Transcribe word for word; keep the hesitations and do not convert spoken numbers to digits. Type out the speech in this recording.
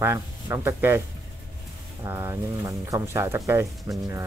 Khoan đóng tắc kê, à, nhưng mình không xài tắc kê, mình.